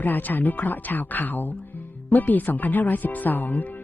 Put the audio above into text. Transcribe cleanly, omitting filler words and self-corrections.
ราชานุเคราะห์ชาวเขา เมื่อปี 2512